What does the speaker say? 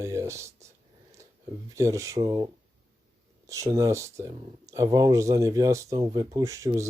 Jest w wierszu 13. A wąż za niewiastą wypuścił z